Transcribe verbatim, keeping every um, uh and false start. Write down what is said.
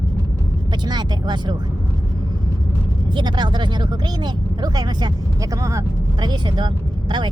Починаєте ваш рух. Згідно правил дорожнього руху України, рухаємося якомога правіше до правої.